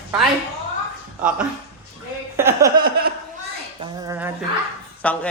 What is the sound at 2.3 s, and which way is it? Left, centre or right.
Speech, centre.